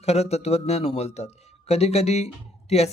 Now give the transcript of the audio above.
खरं तत्त्वज्ञान उमलतात. कधी कधी ती.